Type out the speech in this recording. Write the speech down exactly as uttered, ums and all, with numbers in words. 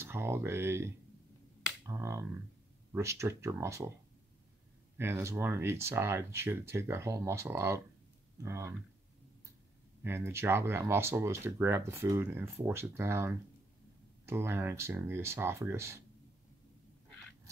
Called a um, restrictor muscle, and there's one on each side. She had to take that whole muscle out. Um, and the job of that muscle was to grab the food and force it down the larynx and the esophagus.